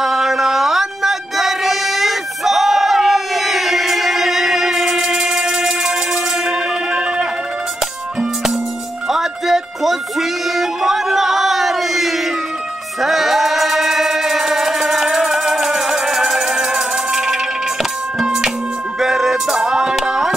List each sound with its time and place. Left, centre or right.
0.0 s music: centre
9.1 s music: centre